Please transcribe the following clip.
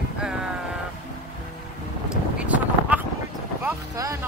Iets van nog 8 minuten wachten en dan.